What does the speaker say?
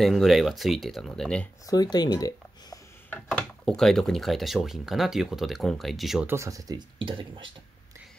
円ぐらいはついてたのでね、そういった意味で、お買い得に買えた商品かなということで、今回受賞とさせていただきました。